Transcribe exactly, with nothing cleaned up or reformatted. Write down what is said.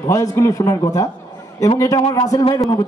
ভয়েসগুলো শোনার কথা, এবং এটা আমার রাসেল ভাইয়ের অনুভূতি।